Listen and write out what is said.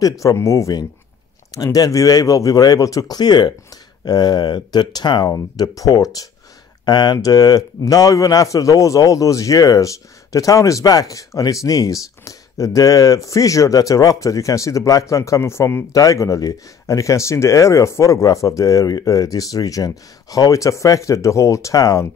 It from moving. And then we were able to clear the town, the port. And now, even after all those years, the town is back on its knees. The fissure that erupted, you can see the black line coming from diagonally, and you can see in the aerial photograph of the area, this region, how it affected the whole town.